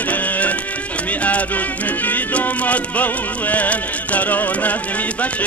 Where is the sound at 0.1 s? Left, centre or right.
Left.